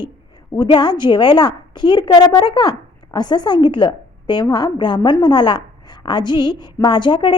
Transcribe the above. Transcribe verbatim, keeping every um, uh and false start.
उद्या जेवायला खीर कर बरं का, असं सांगितलं. तेव्हा ब्राह्मण म्हणाला, आजी, माझ्याकडे.